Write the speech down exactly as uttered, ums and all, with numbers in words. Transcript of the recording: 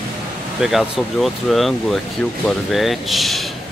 Vou pegar sobre outro ângulo aqui o Corvette.